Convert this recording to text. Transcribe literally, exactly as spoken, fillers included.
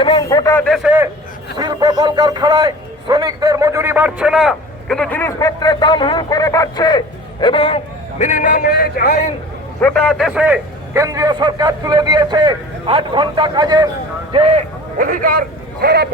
এবং গোটা দেশে শিল্প কলকারখানায় শ্রমিকদের মজুরি বাড়ছে না, কিন্তু জিনিসপত্রের দাম হু করে বাড়ছে। এবং মিনিমাম ওয়েজ আইন গোটা দেশে কেন্দ্রীয় সরকার তুলে দিয়েছে। আট ঘন্টা কাজের যে অধিকার সারা।